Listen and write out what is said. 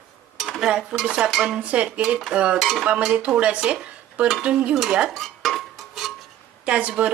Dry fruits आपण सारखे तुपामध्ये थोडेसे परतून घेऊयात. त्याचबरोबर.